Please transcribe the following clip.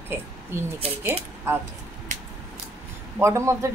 Okay, 3 निकल के आ गए। Bottom of the